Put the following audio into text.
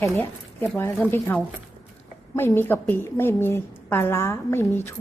ค่นี้เรียบร้อยแล้วน้ำพริกเผา ไม่มีกะปิไม่มีปลาร้าไม่มีชู